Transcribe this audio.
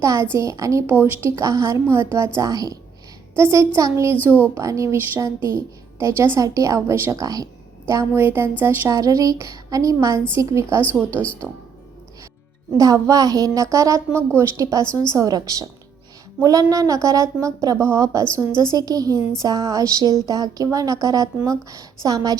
ताजे आणि पौष्टिक आहार महत्त्वाचा आहे. तसेच चांगली झोप आणि विश्रांती त्याच्यासाठी आवश्यक आहे. त्यामुळे त्यांचा शारीरिक आणि मानसिक विकास होत असतो. दहावा आहे नकारात्मक गोष्टीपासून संरक्षण. मुलांना नकारात्मक प्रभावापासून, जसे की हिंसा, अश्लीलता किंवा नकारात्मक सामाजिक.